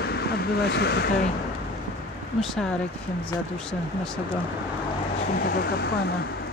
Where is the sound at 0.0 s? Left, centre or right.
Left.